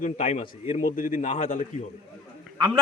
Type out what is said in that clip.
Time আছে, এর মধ্যে যদি না হয় তাহলে কি হবে? আমরা।